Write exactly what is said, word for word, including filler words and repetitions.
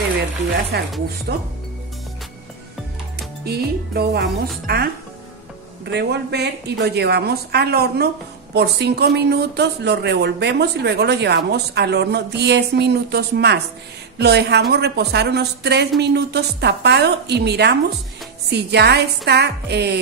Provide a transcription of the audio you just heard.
De verduras al gusto y lo vamos a revolver y lo llevamos al horno por cinco minutos, lo revolvemos y luego lo llevamos al horno diez minutos más. Lo dejamos reposar unos tres minutos tapado y miramos si ya está eh,